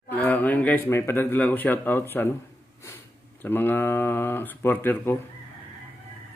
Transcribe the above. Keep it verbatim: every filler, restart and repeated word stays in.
Uh, ngayon guys, may padagdag ko shout out sa ano, sa mga supporter ko.